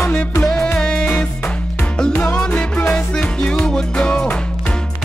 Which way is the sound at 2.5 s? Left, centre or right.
Left.